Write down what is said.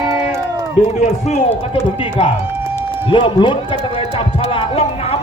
ดูเดือดสู้กันจนถึงดีกา เริ่มลุ้นกันตั้งแต่จับฉลากล่องน้ำ